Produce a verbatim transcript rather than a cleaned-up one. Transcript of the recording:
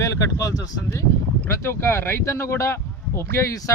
వేలు కట్టుకోవాల్సి వస్తుంది. ప్రతి ఒక్క రైతన్న కూడా ఉపయోగిస్తారు.